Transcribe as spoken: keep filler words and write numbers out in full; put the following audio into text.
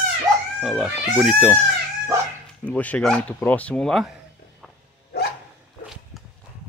Olha lá, que bonitão. Não vou chegar muito próximo lá.